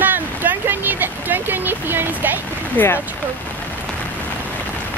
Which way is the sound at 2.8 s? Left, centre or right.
Left.